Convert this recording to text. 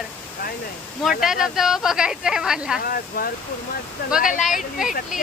काय नाही. मोठा धबधबा बघायचा आहे मला. बस, भरपूर मस्त. बघा, लाईट भेटली.